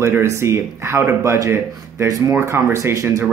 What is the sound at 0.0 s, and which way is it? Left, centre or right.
Speech, right.